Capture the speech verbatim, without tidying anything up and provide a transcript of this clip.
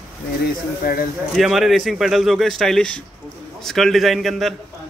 Racing pedal, ये हमारे racing paddles हो गए stylish school design के अंदर।